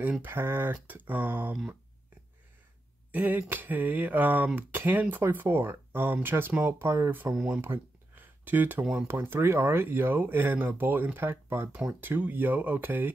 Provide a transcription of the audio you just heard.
Impact, okay, Can 44, chest multiplier from 1.2 to 1.3, alright, yo, and a bullet impact by 0.2, yo, okay.